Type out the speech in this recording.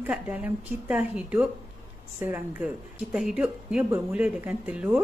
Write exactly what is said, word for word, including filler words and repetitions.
Dalam kitar hidup serangga. Kitar hidupnya bermula dengan telur.